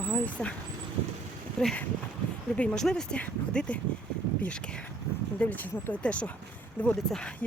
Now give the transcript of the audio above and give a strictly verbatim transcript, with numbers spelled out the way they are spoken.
Намагаюся при будь-якій можливості ходити пішки. Не дивлячись на те, що доводиться.